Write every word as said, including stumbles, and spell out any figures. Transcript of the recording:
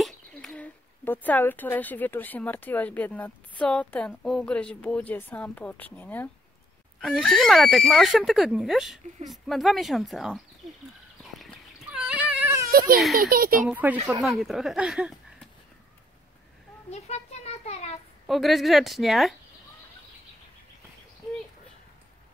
Mhm. Bo cały wczorajszy wieczór się martwiłaś, biedna. Co ten ugryź w budzie sam pocznie, nie? On jeszcze nie ma latek, ma osiem tygodni, wiesz? Ma dwa miesiące, o. On mu wchodzi pod nogi trochę. Nie wchodźcie na teraz. Ugryź grzecznie.